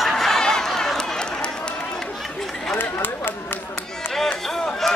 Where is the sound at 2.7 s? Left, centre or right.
Left.